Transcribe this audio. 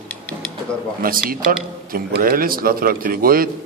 Masseter، temporalis، lateral pterygoid.